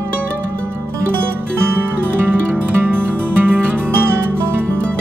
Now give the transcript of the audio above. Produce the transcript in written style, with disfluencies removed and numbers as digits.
(no speech)